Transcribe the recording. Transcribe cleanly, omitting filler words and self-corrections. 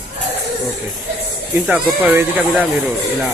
Okay, ఇంత గొప్ప వేదిక మీద మీరు ఇలా.